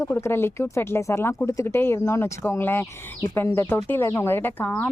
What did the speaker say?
கொடுக்குற லிக்விட் ஃபெர்டிலைசர்லாம் கொடுத்துக்கிட்டே இருந்தோம்னு வச்சுக்கோங்களேன். இப்போ இந்த தொட்டியிலேருந்து உங்ககிட்ட.